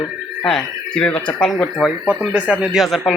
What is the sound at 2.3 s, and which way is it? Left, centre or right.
Speech, centre.